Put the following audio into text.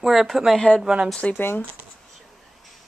Where I put my head when I'm sleeping.